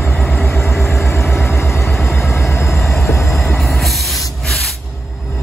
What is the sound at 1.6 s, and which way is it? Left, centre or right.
Vehicle, left.